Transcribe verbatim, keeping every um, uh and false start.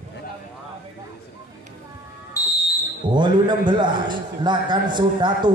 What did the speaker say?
Wolu enam belas lakan sudatu.